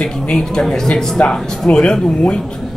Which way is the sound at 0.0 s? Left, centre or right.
Centre.